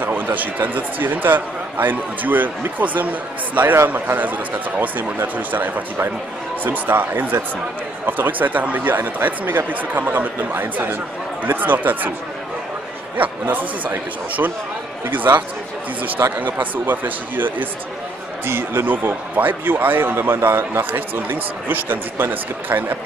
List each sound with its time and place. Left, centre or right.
0.0 s a man's voice: right
13.2 s a man's voice: right
18.4 s a man's voice: right